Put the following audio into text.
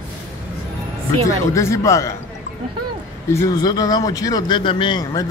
Sí, usted sí paga. Y si nosotros damos chiro, usted también.